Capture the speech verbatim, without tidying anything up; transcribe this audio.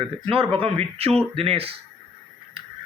இன்னொரு பக்கம் விச்சு தினேஷ்.